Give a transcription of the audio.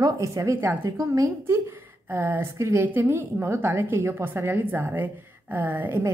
E se avete altri commenti, scrivetemi in modo tale che io possa realizzare e mettere.